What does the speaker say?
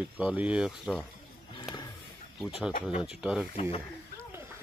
کالی ہے اکثرا، پوچھڑ تھوڑا جیہا چٹا رکھدی ہے۔